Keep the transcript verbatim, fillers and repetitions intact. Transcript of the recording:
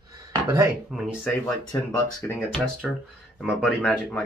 But hey, when you save like ten bucks getting a tester, and my buddy Magic Mike